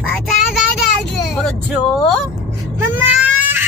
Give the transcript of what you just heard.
बोलो जो। मम्मा।